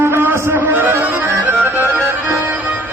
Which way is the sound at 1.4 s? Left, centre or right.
Right.